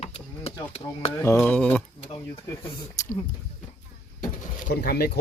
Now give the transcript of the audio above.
จบตรงเลย เออ ไม่ต้องยูเทิร์น คนขับไมคโคร